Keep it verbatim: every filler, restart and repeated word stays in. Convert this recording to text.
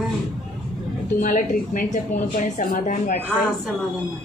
तुम्हाला ट्रीटमेंटचं पूर्णपणे समाधान वाटतं? हा, समाधान.